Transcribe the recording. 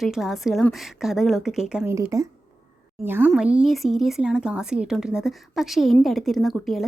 ക്ലാസ്സുകളും കഥകളൊക്കെ കേൾക്കാൻ വേണ്ടിയിട്ട്. ഞാൻ വലിയ സീരിയസിലാണ് ക്ലാസ് കേട്ടുകൊണ്ടിരുന്നത്. പക്ഷേ എന്റെ അടുത്തിരുന്ന കുട്ടികൾ